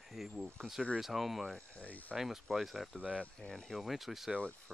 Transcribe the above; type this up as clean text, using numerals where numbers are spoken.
He will consider his home a famous place after that, and he'll eventually sell it.